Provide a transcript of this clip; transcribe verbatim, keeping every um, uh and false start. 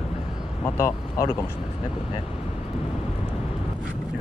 またあるかもしれないですね、これね。